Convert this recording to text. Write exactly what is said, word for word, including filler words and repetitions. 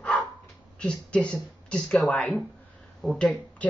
Just dis- just go out, or don't.